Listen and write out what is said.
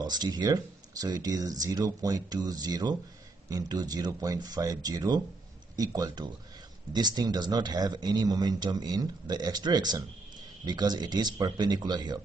Velocity here, so it is 0.20 into 0.50 equal to, this thing does not have any momentum in the x direction because it is perpendicular here.